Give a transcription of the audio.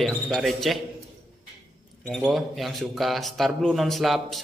Ya, udah receh. Monggo yang suka Star Blue non slap.